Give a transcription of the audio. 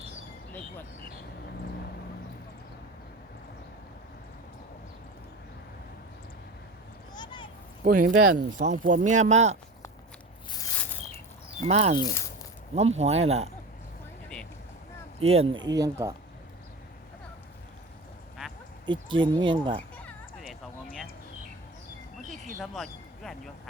เลยกวด กูเห็นแต่สองผัวเมียมา งมหอยล่ะ นี่ดิ เอียนอีหยังก็ ฮะ อีกินอีหยังก็ คือเด็กสองผัวเมีย มันคือขี่สามล้ออยู่หั่นอยู่